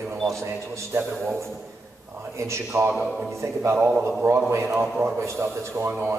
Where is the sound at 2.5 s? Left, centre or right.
Right.